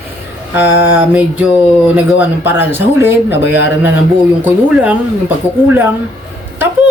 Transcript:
Medyo nagawa ng paraan sa huli, nabayaran na ng buo yung kinulang, yung pagkukulang. Tapos.